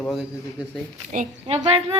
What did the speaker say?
बघायचं ते कसं आहे. ए, बस ना.